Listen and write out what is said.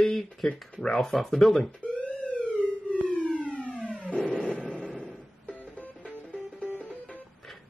Kick Ralph off the building.